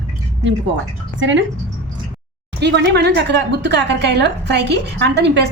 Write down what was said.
నింపుకోవాలి, సరేనా? ఇదిగోండి మనం చక్కగా గుత్తు కాకరకాయలో ఫ్రైకి అంతా.